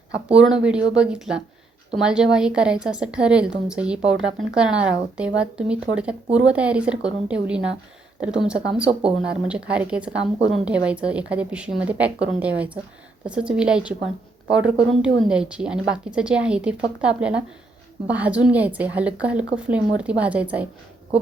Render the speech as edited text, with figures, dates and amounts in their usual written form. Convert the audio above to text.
हा पूर्ण व्हिडिओ बघितला, तुम्हाला जेव्हा हे करायचं असं ठरेल तुमचं, ही पावडर आपण करणार आहोत, तेव्हा तुम्ही थोडक्यात पूर्वतयारी जर करून ठेवली ना तर तुमचं काम सोपं होणार. म्हणजे खारकेचं काम करून ठेवायचं, एखाद्या पिशवीमध्ये पॅक करून ठेवायचं, तसंच विलायची पण पावडर करून ठेवून द्यायची आणि बाकीचं जे आहे ते फक्त आपल्याला भाजून घ्यायचं आहे, हलकं हलकं फ्लेमवरती भाजायचं आहे. खूप.